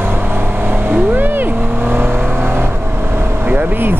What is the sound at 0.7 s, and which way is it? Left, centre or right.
Vehicle, right.